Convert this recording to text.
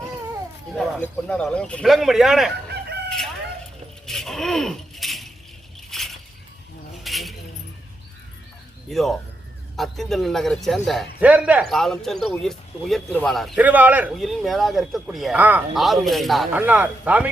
பொன்னாட விளங்கும்படியான இதோ அத்திந்தல் நகரை சேர்ந்த காலம் சென்ற உயர் திருவாளர் உயிரின் மேலாக இருக்கக்கூடிய ஆறு அண்ணார் சாமி.